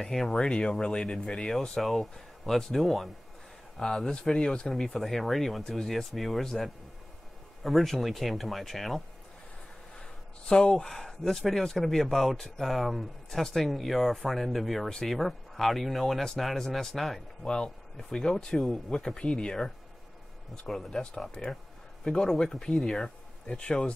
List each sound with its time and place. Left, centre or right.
0.0 s speech: centre
10.5 s speech: centre
21.4 s speech: centre
22.0 s speech: centre